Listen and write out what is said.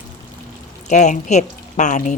แกงเผ็ดปลานิล